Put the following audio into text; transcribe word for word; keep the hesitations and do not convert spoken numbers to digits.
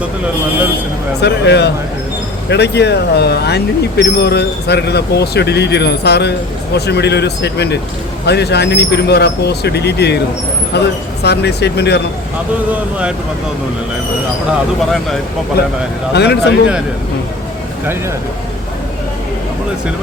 മൊത്തത്തിലൊരു നല്ലൊരു സിനിമയാണ്. സാർ, ഏഹ്, ഇടയ്ക്ക് ആ, ആന്റണി പെരുമ്പാവൂർ സാർ ഇട്ടിരുന്ന പോസ്റ്റ് ഡിലീറ്റ് ചെയ്തിരുന്നു. സാറ് സോഷ്യൽ മീഡിയയിൽ ഒരു സ്റ്റേറ്റ്മെൻറ്റ്, അതിനുശേഷം ആന്റണി പെരുമ്പാവൂർ ആ പോസ്റ്റ് ഡിലീറ്റ് ചെയ്തിരുന്നു. അത് സാറിന്റെ സ്റ്റേറ്റ്മെൻറ്റ് കാരണം? അതും ഇതൊന്നുമായിട്ട് ബന്ധമൊന്നുമില്ലല്ലോ. ഇത് അവിടെ അത് പറയേണ്ട, ഇപ്പം പറയേണ്ട കാര്യം. അത് കഴിഞ്ഞ അങ്ങനെ ഒരു സംഭവം- കാര്യമല്ല, കഴിഞ്ഞ കാര്യം. നമ്മൾ സിനിമ.